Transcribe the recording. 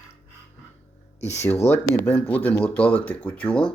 І сьогодні ми будемо готувати кутю.